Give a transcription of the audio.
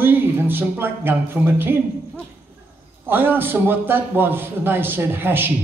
Weed and some black gunk from a tin. I asked them what that was and they said hashi.